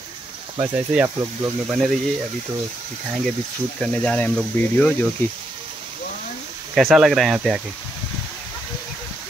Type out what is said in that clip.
बस ऐसे ही आप लोग ब्लॉग में बने रहिए। अभी तो दिखाएंगे, अभी शूट करने जा रहे हैं हम लोग वीडियो, जो कि कैसा लग रहा है यहाँ पे आके।